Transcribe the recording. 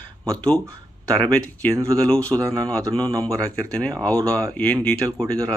ಮತ್ತು ತರಬೇತಿ ಕೇಂದ್ರದಲ್ಲೂ ಸುಧಾ ನಾನು ಅದನ್ನು ನಂಬರ್ ಹಾಕಿರ್ತೀನಿ. ಅವರ ಏನು ಡೀಟೇಲ್ ಕೊಟ್ಟಿದ್ದಾರೆ.